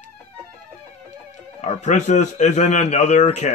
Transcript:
Our princess is in another